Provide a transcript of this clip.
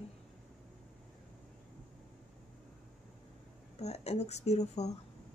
But it looks beautiful.